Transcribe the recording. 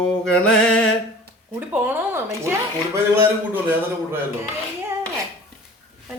പോകണേ. കൂടി പോണോന്നോ മനുഷ്യ? കൂടിപ്പോയി നിങ്ങളാരും കൂട്ടുമല്ലോ, ഞാൻ തന്നെ കൂട്ടുമായിരുന്നു. അയ്യേ.